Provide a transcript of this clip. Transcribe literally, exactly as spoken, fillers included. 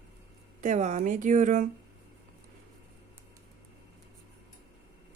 Devam ediyorum.